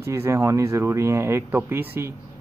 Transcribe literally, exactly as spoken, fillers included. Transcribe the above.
चीज़ें होनी ज़रूरी हैं। एक तो पीसी।